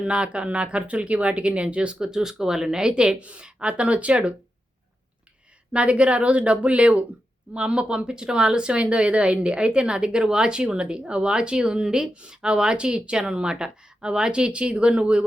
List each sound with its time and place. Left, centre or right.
0.0 s speech: right
3.2 s speech: right
5.7 s speech: right